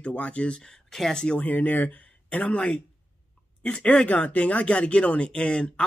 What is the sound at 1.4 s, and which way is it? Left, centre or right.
Speech, left.